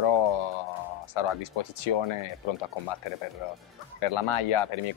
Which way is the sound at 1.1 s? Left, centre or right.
Left.